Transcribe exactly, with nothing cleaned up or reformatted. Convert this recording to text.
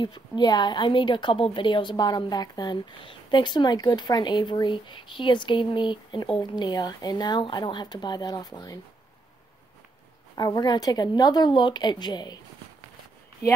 Yeah, I made a couple videos about him back then. Thanks to my good friend Avery, he has gave me an old Nia, and now I don't have to buy that offline. Alright, we're gonna take another look at Jay. Yeah.